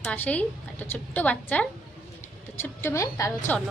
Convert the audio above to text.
পাশেই একটা ছোট্ট বাচ্চার, একটা ছোট্ট মেয়ে, তার হচ্ছে অন্ন।